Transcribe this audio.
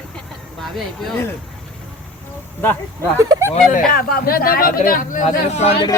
బాబీ అయిపోయావు. దా. దా, బాబు. అదృష్టవంతుడు.